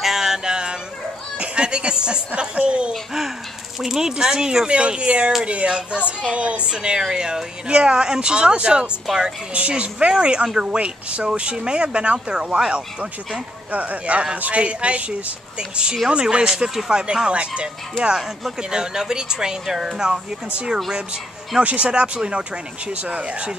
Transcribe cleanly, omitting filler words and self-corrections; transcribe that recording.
And I think it's just the whole We need to see your face. Unfamiliarity of this whole scenario, you know. Yeah, and she's also all the dogs barking. She's very underweight, so she may have been out there a while, don't you think? Yeah, out on the street. I think she only weighs 55 pounds. Neglected. Yeah, and look at you know, nobody trained her. No, you can see her ribs. No, she said absolutely no training. She's